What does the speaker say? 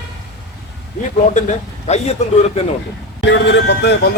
ഈ പ്ലോട്ടിന്റെ കയ്യെത്തും ദൂരത്ത് തന്നെ ഉണ്ട്. ഇവിടുന്ന് ഒരു 10-12.